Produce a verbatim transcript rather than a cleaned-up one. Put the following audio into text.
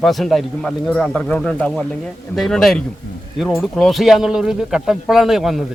Bus ഉണ്ടായിരിക്കും, അല്ലെങ്കിൽ ഒരു അണ്ടർഗ്രൗണ്ട് ഉണ്ടാവും, അല്ലെങ്കിൽ എന്തെങ്കിലും ഉണ്ടായിരിക്കും. ഈ റോഡ് ക്ലോസ് ചെയ്യാന്നുള്ളൊരു ഇത് ഘട്ടം ഇപ്പോഴാണ് വന്നത്.